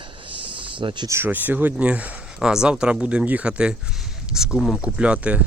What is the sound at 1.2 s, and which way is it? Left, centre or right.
Speech, right.